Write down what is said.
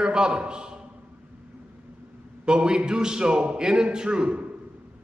Of others. But we do so in and through.